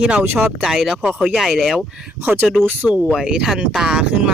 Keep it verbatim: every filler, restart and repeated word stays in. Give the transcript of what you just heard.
ที่เราชอบใจแล้วพอเขาใหญ่แล้ว เขาจะดูสวยทันตาขึ้นมา